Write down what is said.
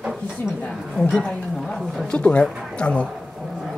ちょっとね。